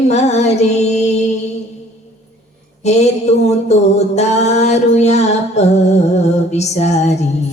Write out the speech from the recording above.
મારે. હે તું તો તારું આપ વિસારી.